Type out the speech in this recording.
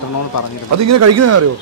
അതിങ്ങനെ കഴിക്കുന്നത് അറിയോ?